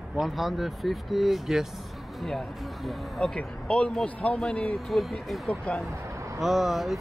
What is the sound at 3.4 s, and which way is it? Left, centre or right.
Speech, left.